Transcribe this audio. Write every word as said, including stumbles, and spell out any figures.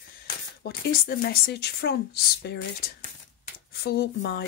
What is the message from Spirit for my